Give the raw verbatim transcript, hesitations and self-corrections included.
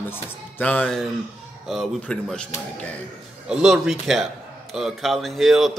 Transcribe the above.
Is done. Uh, we pretty much won the game. A little recap. Uh, Colin Hill,